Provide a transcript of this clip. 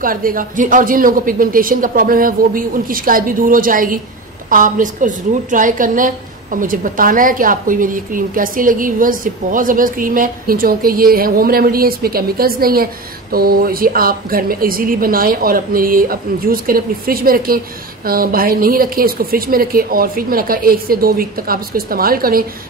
कर देगा। और जिन लोगों को पिगमेंटेशन का प्रॉब्लम है वो भी, उनकी शिकायत भी दूर हो जाएगी। तो आपने इसको ज़रूर ट्राई करना है और मुझे बताना है कि आपको मेरी ये क्रीम कैसी लगी। बस ये बहुत ज़बरदस्त क्रीम है, चूँकि ये है होम रेमेडी है, इसमें केमिकल्स नहीं है, तो ये आप घर में इजीली बनाएं और अपने ये अपने यूज़ करें, अपनी फ्रिज में रखें, बाहर नहीं रखें, इसको फ्रिज में रखें और फ्रिज में रखा 1 से 2 वीक तक आप इसको इस्तेमाल करें।